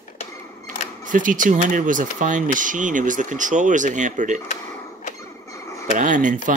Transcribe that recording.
5200 was a fine machine. It was the controllers that hampered it. But I'm in fine.